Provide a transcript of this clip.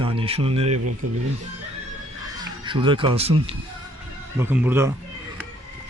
Saniye, şunu nereye bırakabilirim? Şurada kalsın. Bakın burada.